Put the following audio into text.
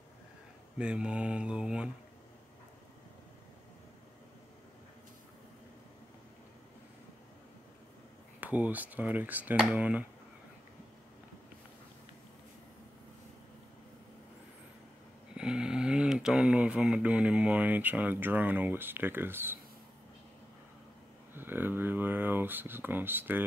Made my own little one. Pull starter extender on her. Don't know if I'm gonna do any more. I ain't trying to drown her with stickers. Everywhere else is gonna stay.